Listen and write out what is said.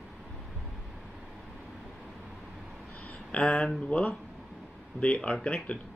And voila, they are connected.